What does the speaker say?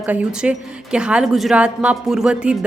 કહ્યું છે કે હાલ ગુજરાતમાં પૂર્વથી